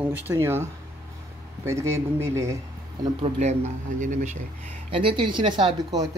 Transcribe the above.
Kung gusto nyo, pwede kayong bumili. Walang problema. Andiyan naman siya. And ito yung sinasabi ko.